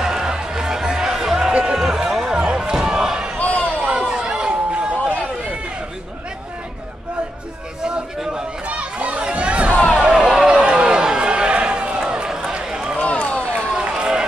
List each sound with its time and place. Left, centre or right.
0.0 s music: centre
1.5 s music: right
3.3 s a sound: left
3.9 s run: centre
8.6 s chatter: right
9.2 s a sound: right
9.9 s a sound: centre
10.5 s run: right
12.9 s run: left
13.7 s run: right